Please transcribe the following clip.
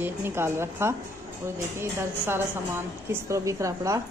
निकाल रखा। और देखिए इधर सारा सामान किस तरह बिखरा पड़ा।